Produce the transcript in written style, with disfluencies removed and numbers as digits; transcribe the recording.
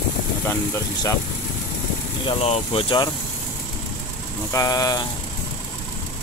Akan terhisap. Ini kalau bocor maka.